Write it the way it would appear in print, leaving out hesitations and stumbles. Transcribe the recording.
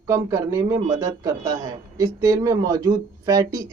कम करने में मदद करता है। इस तेल में मौजूद फैटी